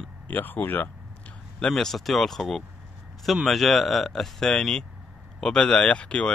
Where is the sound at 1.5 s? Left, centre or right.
Centre.